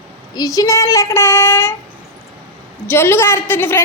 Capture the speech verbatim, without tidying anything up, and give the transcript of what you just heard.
ఇచ్చినాళ్ళు ఎక్కడ జొల్లు గారుతుంది ఫ్రెండ్స్.